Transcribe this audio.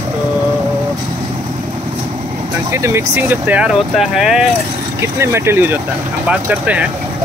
तो concrete mixing जो तैयार होता है कितने मेटेरियल यूज होता है, हम बात करते हैं।